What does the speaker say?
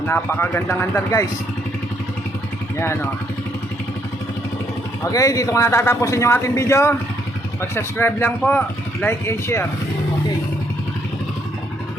Napakagandang andar, guys. Yan o. Okay, dito ko natatapusin yung ating video. Pag-subscribe lang po, like and share. Okay.